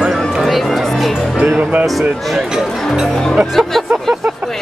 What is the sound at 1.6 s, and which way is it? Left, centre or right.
Speech, right.